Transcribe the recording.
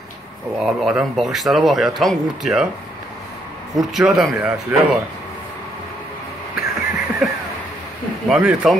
Abi adam bakışlara bak ya, tam kurt ya. Kurtçu adam ya, şuraya bak. Mami tam.